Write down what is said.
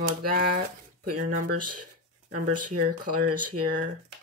That, put your numbers here, colors here.